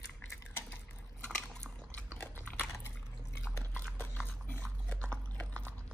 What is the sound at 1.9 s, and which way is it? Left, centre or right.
Biting, left.